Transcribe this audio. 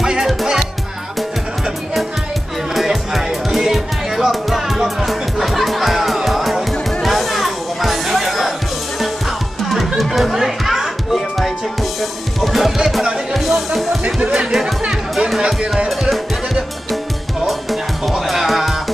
ไม่ให้ถาม BMI ไงรอบ ตาเหรอน่าจะอยู่ประมาณนี้นะ BMI เช็ค Google โอเคเลขมาหน่อยดิ เช็ค Google ดิ BMI คืออะไร เดี๋ยวขอ